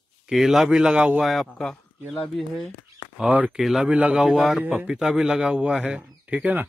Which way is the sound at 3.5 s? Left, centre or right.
Centre.